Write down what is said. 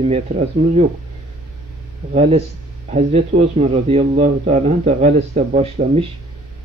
İtirazımız yok. Gales, Hazreti Osman radıyallahu teala da Gales'te başlamış.